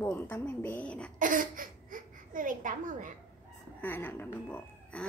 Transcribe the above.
Bồn tắm em bé vậy đó. Nó đang tắm không ạ? À, nằm trong cái bộ.